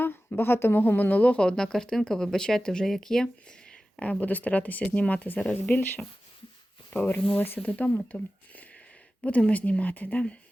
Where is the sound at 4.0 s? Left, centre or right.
Left.